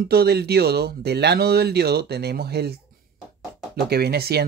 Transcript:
Del diodo, del ánodo del diodo, tenemos lo que viene siendo.